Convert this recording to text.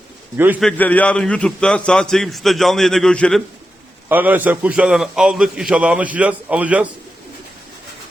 Görüşmek üzere. Yarın YouTube'da saat 8.30'da canlı yayında görüşelim. Arkadaşlar kuşlardan aldık. İnşallah anlaşacağız, alacağız.